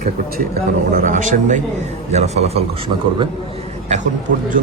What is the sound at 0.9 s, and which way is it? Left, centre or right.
A man's voice, right.